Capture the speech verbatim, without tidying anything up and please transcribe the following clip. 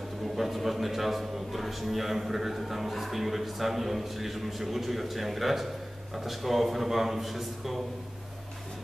To był bardzo ważny czas, bo trochę się mijałem priorytetami ze swoimi rodzicami. Oni chcieli, żebym się uczył, ja chciałem grać, a ta szkoła oferowała mi wszystko.